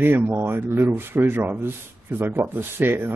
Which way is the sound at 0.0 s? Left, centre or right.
Right.